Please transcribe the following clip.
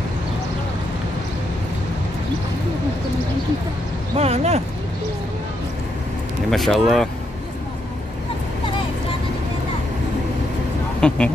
Mana? Ini Masya Allah.